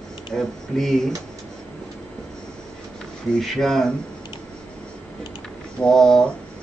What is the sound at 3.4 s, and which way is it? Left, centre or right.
Speech, centre.